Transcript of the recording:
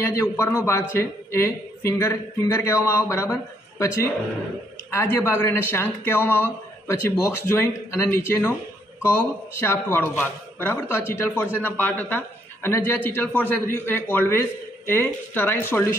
અહીંયા જે ઉપરનો ભાગ છે એ ફિંગર કહેવામાં આવે, બરાબર? પછી આ જે ભાગ રહ્યો એને શાંક કહેવામાં આવે, પછી બોક્સ જોઈન્ટ અને નીચેનો કર્વ શાફ્ટવાળો ભાગ, બરાબર? તો આ ચીટલ ફોર્સેપના પાર્ટ હતા. અને જે આ ચીટલ ફોર્સેપ રહ્યું એ ઓલવેઝ એ સ્ટરાઇલ સોલ્યુશન.